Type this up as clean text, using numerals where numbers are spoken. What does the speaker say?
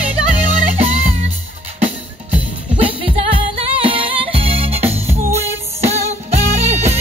Don't you wanna dance with me, darling? With somebody.